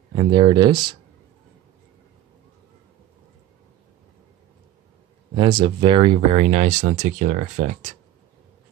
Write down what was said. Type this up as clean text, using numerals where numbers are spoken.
And there it is. That is a very, very nice lenticular effect.